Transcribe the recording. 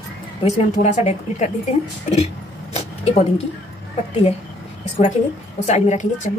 तो इसमें हम थोड़ा सा डेकोरेट कर देते हैं। ये पौधे की पत्ती है, इसको रखेंगे और साइड में रखेंगे चम्मच।